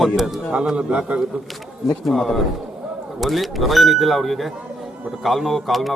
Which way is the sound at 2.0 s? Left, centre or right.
Centre.